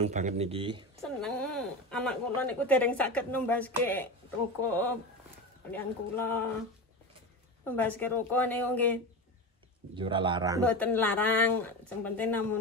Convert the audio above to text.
Banget niki. Seneng, anak kula niku dereng saged numbaske ruko kalian kula. Numbaske ruko niku nggih. Yo ora larang. Mboten larang, sing penting namun.